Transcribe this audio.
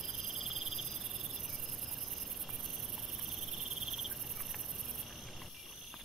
(no speech)